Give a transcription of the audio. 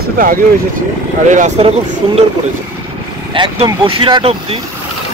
সাথে আগেও এসেছি, আর এই রাস্তাটা খুব সুন্দর করেছে, একদম বসিরহাট অব্দি।